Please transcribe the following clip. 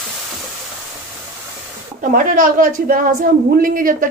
टमाटर डालकर अच्छी तरह से हम भून लेंगे जब तक।